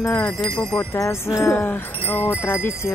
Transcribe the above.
De Bobotează, o tradiție.